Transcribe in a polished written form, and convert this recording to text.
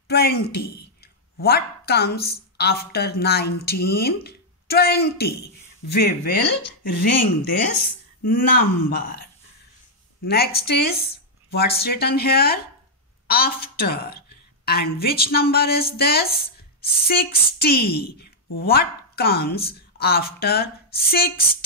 20. What comes after 19? 20. We will ring this number. Next is what's written here? After. And which number is this? 60. What comes after 60?